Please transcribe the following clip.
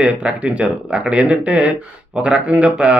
ప్రకటించారు. అక్కడ ఏంటంటే ఒక రకంగా